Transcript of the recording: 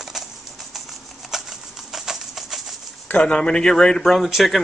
Okay, now I'm going to get ready to brown the chicken.